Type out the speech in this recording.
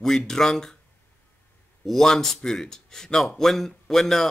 We drank one spirit. Now, when